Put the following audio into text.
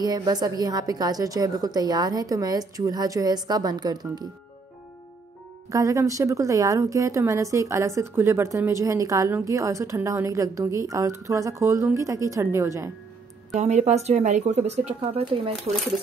है। बस अब यहाँ पे गाजर जो है बिल्कुल तैयार है, तो मैं इस चूल्हा जो है इसका बंद कर दूँगी। गाजर का मिक्सचर बिल्कुल तैयार हो गया है, तो मैंने इसे एक अलग से खुले बर्तन में जो है निकाल लूँगी और इसको ठंडा होने के लिए रख दूँगी और उसको थोड़ा सा खोल दूँगी ताकि ठंडे हो जाएँ। यहाँ मेरे पास जो है मैरीगोल्ड का बिस्किट रखा हुआ है, तो ये मैं थोड़े से।